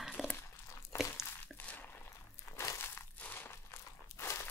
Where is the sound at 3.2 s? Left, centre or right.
Left.